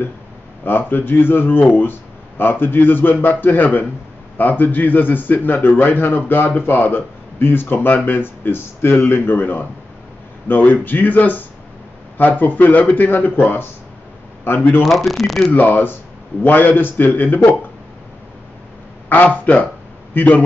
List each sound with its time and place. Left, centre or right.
0.7 s a man's voice: left
14.8 s speech: centre
15.5 s a man's voice: left
19.0 s a man's voice: left